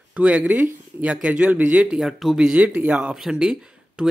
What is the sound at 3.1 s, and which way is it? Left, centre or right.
Speech, centre.